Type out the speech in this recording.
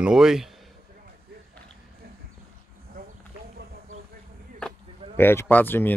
Noi. Perto de Patos de Minas.